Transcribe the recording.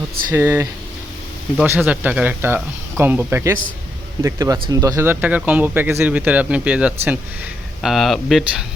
হচ্ছে 10,000 টাকার একটা কম্বো প্যাকেজ দেখতে পাচ্ছেন। 10,000 টাকার কম্বো প্যাকেজের ভিতরে আপনি পেয়ে যাচ্ছেন বেড।